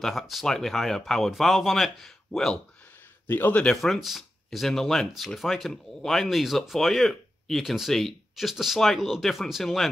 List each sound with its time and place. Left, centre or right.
0.0 s speech: centre
3.3 s speech: left
3.7 s speech: centre